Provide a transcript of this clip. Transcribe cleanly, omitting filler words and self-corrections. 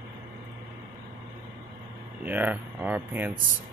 Yeah, our pants.